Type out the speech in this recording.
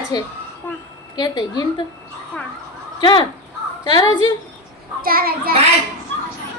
છે? કે ગીન તો 4 4 હજી. 4000.